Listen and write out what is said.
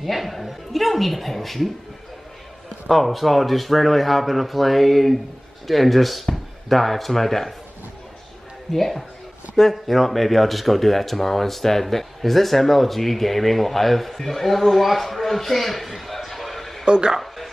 Yeah, you don't need a parachute. Oh, so I'll just randomly hop in a plane and just dive to my death. Yeah. You know what, maybe I'll just go do that tomorrow instead. Is this MLG Gaming Live? The Overwatch World Champion. Oh god.